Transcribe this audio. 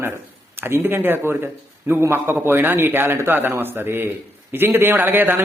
అది ఎందుకండి ఆ కోరిక? నువ్వు మొక్కకపోయినా నీ టాలెంట్తో ఆ ధనం వస్తుంది. నిజంగా దేవుడు అలాగే ధనం.